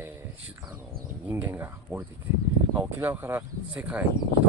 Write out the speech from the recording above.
人間が降りてきて、まあ、沖縄から世界に広